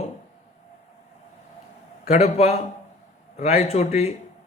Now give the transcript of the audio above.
Kadapa, Rayachoti.